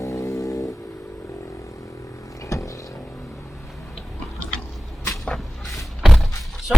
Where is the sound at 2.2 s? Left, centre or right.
Left.